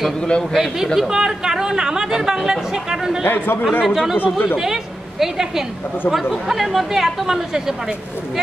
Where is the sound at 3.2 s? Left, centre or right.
Left.